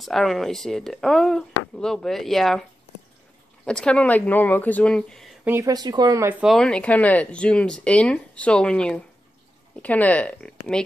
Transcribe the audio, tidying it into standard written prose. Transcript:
I don't really see it. Oh, a little bit, yeah. It's kind of like normal, because when you press record on my phone, it kind of zooms in. So when you, it kind of makes.